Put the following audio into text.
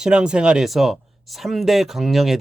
신앙생활에서 3대 강령에